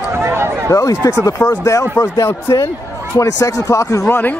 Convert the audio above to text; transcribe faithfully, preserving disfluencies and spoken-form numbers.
So he picks up the first down, first down ten, twenty seconds, clock is running.